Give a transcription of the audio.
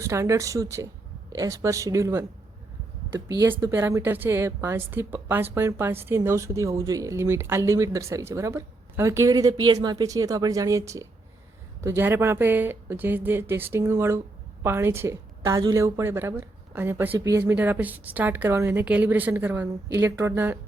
Standard શું છે as per schedule 1? તો પીએચનું પેરામીટર છે એ 5.5થી 9 સુધી હોવું જોઈએ લિમિટ. આ લિમિટ દર્શાવી છે, બરાબર? હવે કેવી રીતે પીએચ માપીએ છીએ તો આપણે જાણીએ જ છીએ. તો જ્યારે પણ આપણે જે ટેસ્ટિંગનું વાળું પાણી છે, તાજું લેવું પડે, બરાબર? અને પછી પીએચ મીટર આપણે સ્ટાર્ટ કરવાનું, એને કેલિબ્રેશન કરવાનું, ઇલેક્ટ્રોડના.